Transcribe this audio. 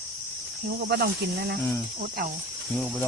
หิวก็บ่ต้องกินแล้วนะ อดเอา หิวบ่ต้อ